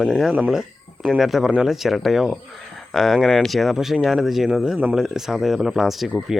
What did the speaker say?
പറഞ്ഞു കഴിഞ്ഞാൽ നമ്മൾ ഞാൻ നേരത്തെ പറഞ്ഞ പോലെ ചിരട്ടയോ അങ്ങനെയാണ് ചെയ്യുന്നത്. പക്ഷേ ഞാനിത് ചെയ്യുന്നത് നമ്മൾ സാധാ ഇതേപോലെ പ്ലാസ്റ്റിക് കുപ്പി.